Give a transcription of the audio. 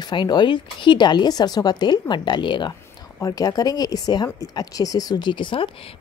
Refined oil ही डालिए, सरसों का तेल मत डालिएगा। और क्या करेंगे, इसे हम अच्छे से सूजी के साथ।